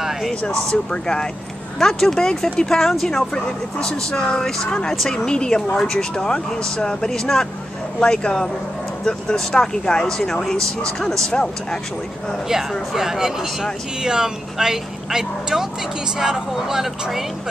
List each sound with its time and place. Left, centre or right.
0.3 s speech: centre
3.8 s speech: centre
12.9 s speech: centre